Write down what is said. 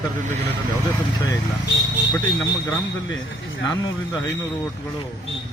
ಗೆಲ್ಲೋದ್ರಲ್ಲಿ ಯಾವುದೇ ಸಂಶಯ ಇಲ್ಲ. ಬಟ್ ಈ ನಮ್ಮ ಗ್ರಾಮದಲ್ಲಿ 400ರಿಂದ 500 ಓಟ್ಗಳು.